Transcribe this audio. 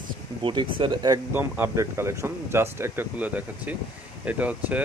বুটিক্সের একদম update collection, just একটা খুলে দেখাচ্ছি। এটা হচ্ছে